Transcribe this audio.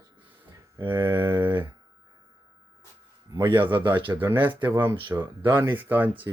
Моя задача донести вам, що дані станції.